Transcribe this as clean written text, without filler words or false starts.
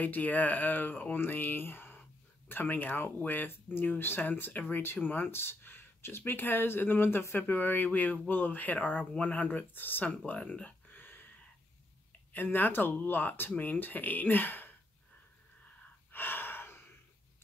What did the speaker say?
Idea of only coming out with new scents every 2 months, just because in the month of February we will have hit our 100th scent blend. And that's a lot to maintain.